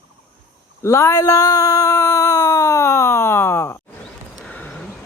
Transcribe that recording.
Laila.